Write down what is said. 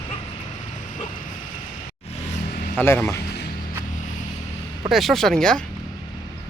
ಅಲ್ಲೇ ರಮ್ಮ. ಪುಟ್ಟ, ಎಷ್ಟು ವರ್ಷ ನಿಂಗೆ?